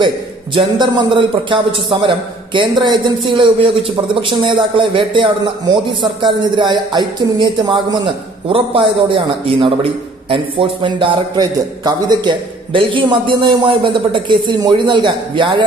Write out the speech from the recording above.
ജന്തർ മന്ദറിൽ പ്രഖ്യാപിച്ച സമരം കേന്ദ്ര ഏജൻസികളെ ഉപയോഗിച്ച് പ്രതിപക്ഷ നേതാക്കളെ വേട്ടയാടുന്ന മോദി സർക്കാരിനെതിരായ ഐക്യമുന്നേറ്റമാകുമെന്ന് ഉറപ്പായതോടെയാണ് ഈ നടപടി. എൻഫോഴ്സ്മെന്റ് ഡയറക്ടറേറ്റ് കവിതയ്ക്ക് ഡൽഹി മദ്യനയവുമായി ബന്ധപ്പെട്ട കേസിൽ മൊഴി നൽകാൻ വ്യാഴാഴ്ച.